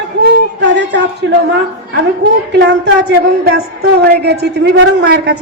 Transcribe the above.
খুব কাজে চাপ ছিল মা, আমি খুব ক্লান্ত আছি এবং ব্যস্ত হয়ে গেছি, তুমি বরং মায়ের কাছে।